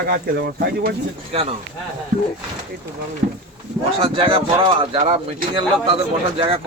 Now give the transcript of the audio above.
কেন বসার জায়গা পড়া, যারা মিটিং এর লোক তাদের বসার জায়গা।